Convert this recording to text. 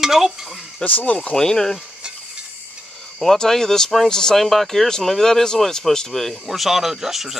Nope. It's a little cleaner. Well, I tell you, this spring's the same back here, so maybe that is the way it's supposed to be. Where's auto adjusters